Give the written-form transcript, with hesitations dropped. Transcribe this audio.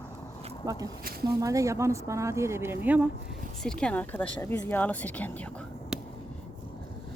Bakın normalde yaban ıspanağı diye de biliniyor ama sirken arkadaşlar. Biz yağlı sirken diyor.